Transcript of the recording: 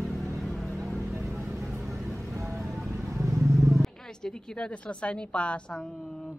Guys, jadi kita udah selesai nih pasang.